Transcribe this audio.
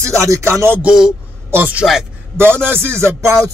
That they cannot go on strike. But honestly, it's about.